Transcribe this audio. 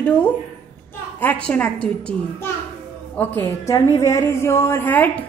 Do action activity. Okay, tell me, where is your head?